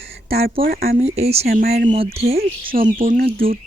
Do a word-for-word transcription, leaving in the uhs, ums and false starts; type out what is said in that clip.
তারপর আমি এই সেমাইয়ের মধ্যে সম্পূর্ণ দুধ।